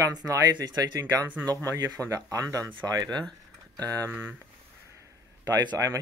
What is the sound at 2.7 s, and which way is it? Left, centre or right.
Speech, right.